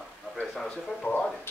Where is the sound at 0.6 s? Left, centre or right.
Left.